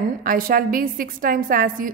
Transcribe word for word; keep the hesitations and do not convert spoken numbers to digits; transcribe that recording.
I shall be six times as you.